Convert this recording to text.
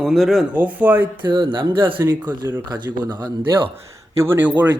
오늘은 오프화이트 남자 스니커즈를 가지고 나왔는데요. 이번에 요거를